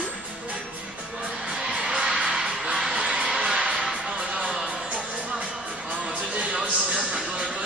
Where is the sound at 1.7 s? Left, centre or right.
Centre.